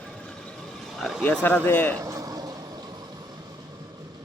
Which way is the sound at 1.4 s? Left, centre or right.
Left.